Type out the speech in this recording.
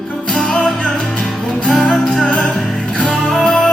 ก็เพราะยังคงรักเธอขอ